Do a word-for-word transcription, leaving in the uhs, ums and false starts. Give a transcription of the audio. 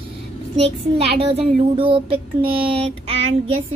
Snakes and Ladders and Ludo, Picnic and Guess.